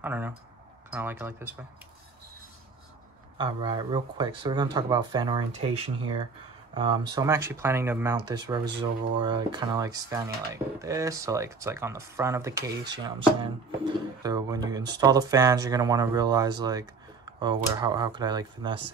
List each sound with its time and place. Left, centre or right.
0.0 s speech: centre
3.3 s speech: centre